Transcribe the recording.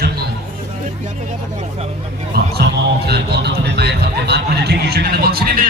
চমৎকার বলটা তুলে পায়ের ফাঁকে বার করে ঠিকই সেখানে বল ছিনিয়ে।